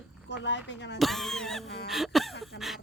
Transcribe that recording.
กดไลค์เป็นกำลังใจให้ด้วยนะคะคักขนาด